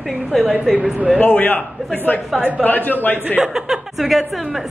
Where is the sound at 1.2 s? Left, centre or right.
Left.